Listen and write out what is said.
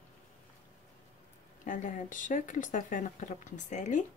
على هذا الشكل. صافي أنا قربت نسالي.